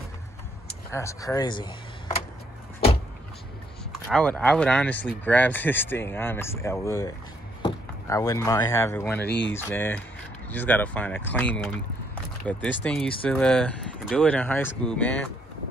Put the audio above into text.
That's crazy. I would honestly grab this thing. Honestly, I would. I wouldn't mind having one of these, man. You just gotta find a clean one. But this thing used to do it in high school, man.